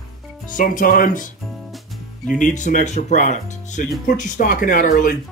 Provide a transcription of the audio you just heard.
Sometimes you need some extra product. So you put your stocking out early.